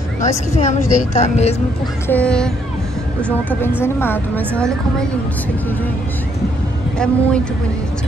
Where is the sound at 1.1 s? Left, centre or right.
Left.